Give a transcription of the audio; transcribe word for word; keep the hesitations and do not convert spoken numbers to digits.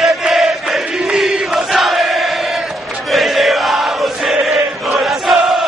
Te vinimos a ver, te llevamos en el corazón.